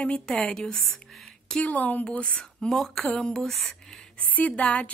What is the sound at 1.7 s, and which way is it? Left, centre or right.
A woman's voice, left.